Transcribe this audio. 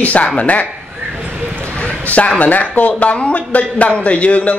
សមណៈ សមណៈគោតមមិនដូចដឹងតែយើងនឹង។